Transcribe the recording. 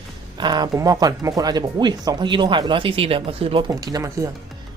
ผมบอกก่อนบางคนอาจจะบอกอุ้ย2,000กิโลหายไป100ซีซีเลยมันคือรถผมกินน้ำมันเครื่อง